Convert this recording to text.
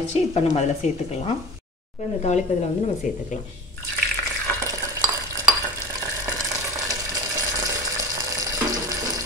இப்போ நம்ம அதில் சேர்த்துக்கலாம். இப்போ இந்த தாளிப்பதில் வந்து நம்ம சேர்த்துக்கலாம்.